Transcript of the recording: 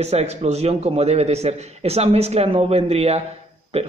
Esa explosión como debe de ser. Esa mezcla no vendría.